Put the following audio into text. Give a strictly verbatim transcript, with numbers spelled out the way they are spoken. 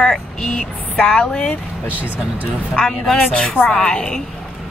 Eat salad. But she's gonna do it for me. I'm gonna I'm so try. Excited.